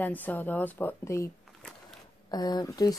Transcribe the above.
Then sew those, but the do